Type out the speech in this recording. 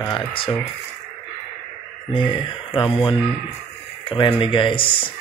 Kacau. Ini ramuan keren nih guys.